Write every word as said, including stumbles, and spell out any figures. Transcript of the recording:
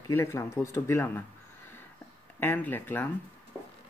কি লিখলাম? Full stop দিলাম না, অ্যান্ড লিখলাম।